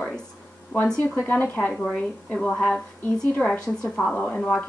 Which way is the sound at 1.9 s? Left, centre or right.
Centre.